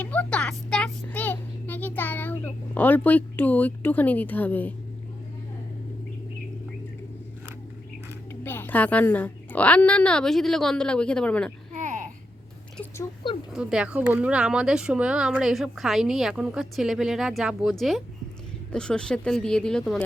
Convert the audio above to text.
দেবো তো আস্তে আস্তে, নাকি তাড়াহুড়ো করবো? অল্প একটু একটুখানি দিতে হবে। ব্যাস। থাক আর না, ও আর না না, বেশি দিলে গন্ধ লাগবে, খেতে পারবে না। হ্যাঁ, একটু চুপ করবো। তো দেখো বন্ধুরা, আমাদের সময়ও আমরা এসব খাইনি, এখনকার ছেলেপেলেরা যা বোঝে। তো সর্ষের তেল দিয়ে দিল তোমাদের।